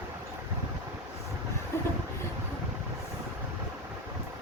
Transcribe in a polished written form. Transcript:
(no speech)